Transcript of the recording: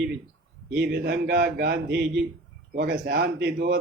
ఈ విధంగా గాంధీజీ ఒక శాంతి దూత.